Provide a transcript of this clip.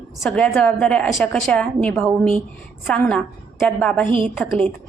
सगळ्या जबाबदाऱ्या अशा कशा निभावू मी, सांग ना. त्यात बाबाही थकलेत.